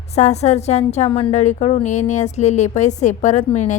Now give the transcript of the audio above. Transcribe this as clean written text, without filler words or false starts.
सासरच्यांच्या मंडळीकडून येणे असलेले पैसे परत मिळण्याची.